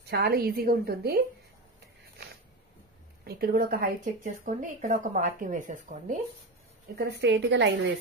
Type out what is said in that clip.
చాలా ఈజీగా ఉంటుంది. ఇక్కడ కూడా ఒక హైట్ చెక్ చేసుకోండి, ఇక్కడ ఒక మార్కింగ్ వేసేసుకోండి, ఇక్కడ స్ట్రైట్ గా లైన్.